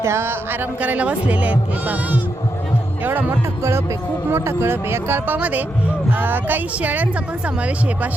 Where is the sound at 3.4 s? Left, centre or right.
Right.